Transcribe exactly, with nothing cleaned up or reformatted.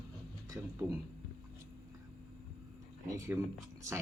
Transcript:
เครื่องปรุง อันนี้คือใส่